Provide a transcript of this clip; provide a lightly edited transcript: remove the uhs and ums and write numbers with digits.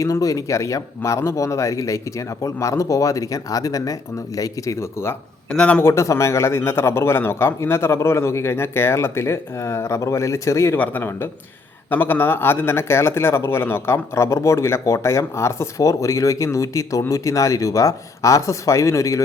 ചെയ്യുന്നുണ്ടോ എനിക്കറിയാം, മറന്നു പോകുന്നതായിരിക്കും ലൈക്ക് ചെയ്യാൻ. അപ്പോൾ മറന്നു പോവാതിരിക്കാൻ ആദ്യം തന്നെ ഒന്ന് ലൈക്ക് ചെയ്ത് വെക്കുക. എന്നാൽ നമുക്ക് ഒട്ടും സമയം കളയാതെ ഇന്നത്തെ റബ്ബർ വില നോക്കാം. ഇന്നത്തെ റബ്ബർ വില നോക്കിക്കഴിഞ്ഞാൽ കേരളത്തിൽ റബ്ബർ വിലയിൽ ചെറിയൊരു വർധനവുണ്ട്. നമുക്കെന്നാൽ ആദ്യം തന്നെ കേരളത്തിലെ റബ്ബർ വില നോക്കാം. റബ്ബർ ബോർഡ് വില കോട്ടയം RSS 4 ഒരു കിലോയ്ക്ക് 194 രൂപ, RSS 5-ന് ഒരു കിലോ.